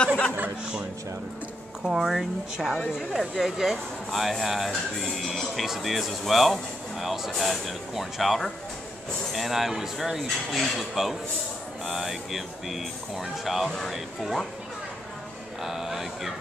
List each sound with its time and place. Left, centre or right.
0.0 s a sound: centre
1.9 s speech: centre
13.7 s speech: centre
15.6 s speech: centre